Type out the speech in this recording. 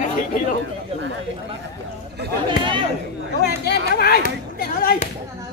Em ơi, đi.